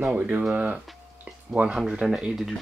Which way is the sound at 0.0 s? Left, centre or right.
Right.